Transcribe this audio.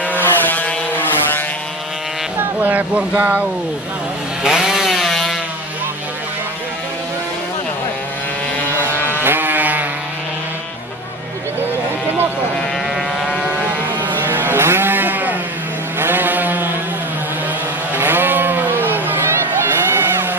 Weh, buang jauh.